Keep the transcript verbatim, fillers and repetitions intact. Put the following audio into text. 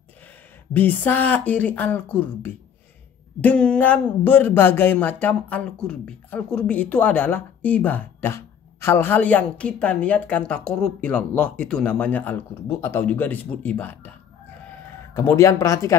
Bisa iri al-qurbi, dengan berbagai macam al-qurbi. Al-qurbi itu adalah ibadah. Hal-hal yang kita niatkan taqarrub ilallah itu namanya al-qurbu atau juga disebut ibadah. Kemudian perhatikan.